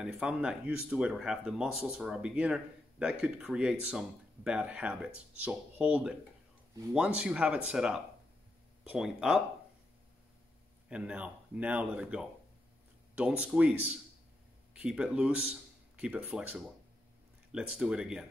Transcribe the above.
And if I'm not used to it or have the muscles or a beginner, that could create some bad habits. So hold it. Once you have it set up, point up, and now let it go. Don't squeeze. Keep it loose, keep it flexible. Let's do it again.